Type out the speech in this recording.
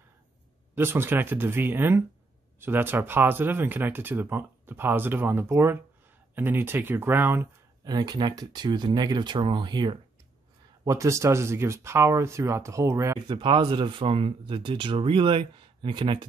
This one's connected to VIN, so that's our positive, and connected to the positive on the board. And then you take your ground and then connect it to the negative terminal here. What this does is it gives power throughout the whole rail. Take the positive from the digital relay and connect it.